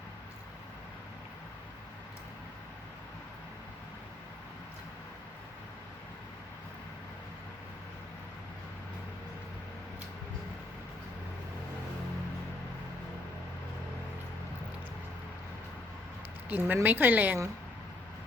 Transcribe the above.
กลิ่นมันไม่ค่อยแรง